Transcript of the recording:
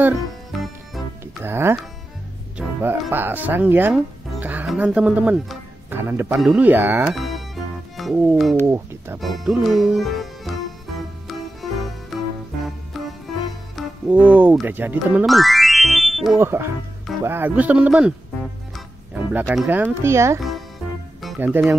Kita coba pasang yang kanan teman-teman. Kanan depan dulu ya. Kita baut dulu. Wow, udah jadi teman-teman. Wah, bagus teman-teman. Yang belakang ganti ya. Gantian yang